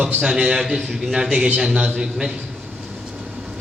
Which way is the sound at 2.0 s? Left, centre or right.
Centre.